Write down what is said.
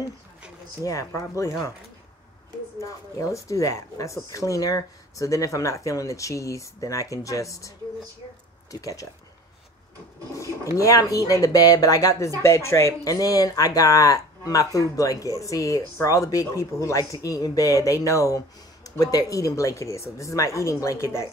Yeah, probably, huh? Yeah, let's do that. That's a cleaner. So then if I'm not feeling the cheese, then I can just do ketchup. And yeah, I'm eating in the bed, but I got this bed tray. And then I got my food blanket. See, for all the big people who like to eat in bed, they know what their eating blanket is. So this is my eating blanket that